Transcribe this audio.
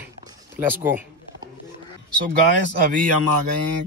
Let's go. So guys अभी हम आ गए हैं।